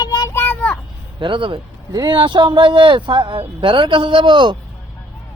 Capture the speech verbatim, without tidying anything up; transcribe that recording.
ভেড়া যাবে। লিলিন আসো, আমরা এই যে ভেড়ার কাছে যাব।